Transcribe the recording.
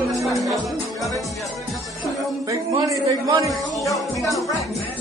Big money, big money. Yo, we got a rack, man.